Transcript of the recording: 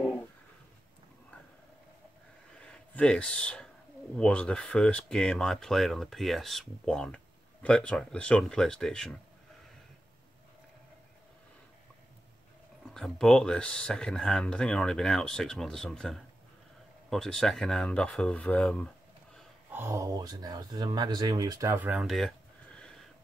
This was the first game I played on the PS1. Sorry, the Sony PlayStation. I bought this second hand. I think it had only been out 6 months or something. Bought it second hand off of, oh, what was it now? There's a magazine we used to have round here.